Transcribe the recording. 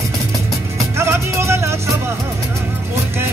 Caballero de la sabana, porque.